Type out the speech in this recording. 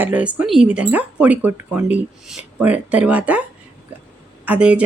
వేసుకొని ఈ విధంగా పొడి కొట్టుకోండి. తర్వాత అదే.